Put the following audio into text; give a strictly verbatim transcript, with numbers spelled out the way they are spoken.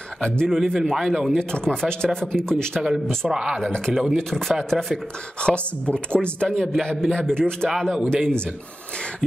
اديله level معين، لو ال network ما فيهاش traffic ممكن يشتغل بسرعة أعلى، لكن لو ال network فيها traffic خاص ب protocols ثانية لها لها priority أعلى وده ينزل.